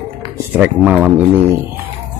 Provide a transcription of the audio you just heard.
Strike malam ini.